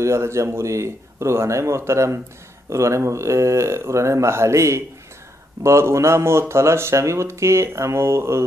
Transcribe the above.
ریاست جمهوری، ارگان‌های محترم، ارگان‌های محلی، بعد اونا مو تلاش همی بود که امو.